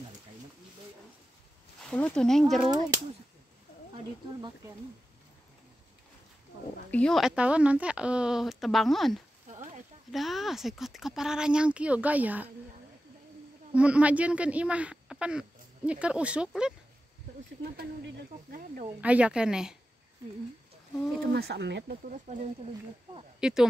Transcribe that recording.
Ulu tuh, Neng, jeruk. Tadi tuh bagian. Iyo, eta nanti tebangan. Heeh, eta. Dah, saya ka pararanyang kieu gaya. Mun majieunkeun imah apan keur usuk lin. Usuk mah pan di Legok Gadong. Aya keneh. Heeh. Oh. Itu masa met betul pada 3 juta. Itu.